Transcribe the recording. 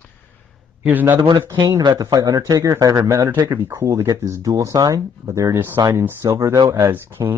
Here's another one of Kane about to fight Undertaker. If I ever met Undertaker, it'd be cool to get this dual sign. But there it is, signed in silver, though, as Kane.